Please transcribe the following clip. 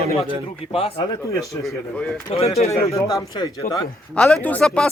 Macie drugi pas. Ale tu jeszcze jest jeden. To jeszcze jeden tam przejdzie, tak? Ale tu za pas.